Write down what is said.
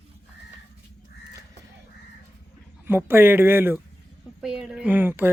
37,000. 37,000.